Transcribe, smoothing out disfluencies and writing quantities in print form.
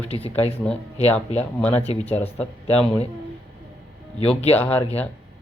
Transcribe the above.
गोष्टीचे काहीच नाही, हे आपल्या मनाचे विचार असतात. त्यामुळे योग्य आहार घ्या.